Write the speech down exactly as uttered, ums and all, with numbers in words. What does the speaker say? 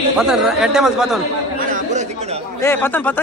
ಪತನ್ ಎಡ್ಡೆ ಮಲ್ತ್ ಪತನ್. ಏ ಪತನ್ ಪತನ್.